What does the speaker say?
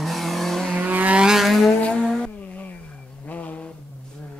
(no speech)